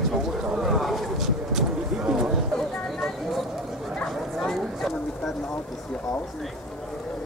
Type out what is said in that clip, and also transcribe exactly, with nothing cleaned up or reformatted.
Mit beiden Autos hier raus.